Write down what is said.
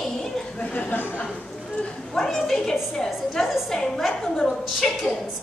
What do you think it says? It doesn't say, let the little chickens